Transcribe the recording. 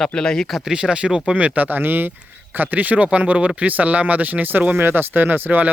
आपल्याला ही खात्रीशीर अशी रोपं मिळतात आणि खात्रीशीर रोपांबरोबर फ्री सल्ला, मार्गदर्शन हे सर्व मिळत असतं. नर्सरीवाल्या.